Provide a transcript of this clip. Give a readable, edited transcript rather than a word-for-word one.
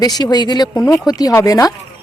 বেশি হয়ে গেলে কোনো ক্ষতি হবে না।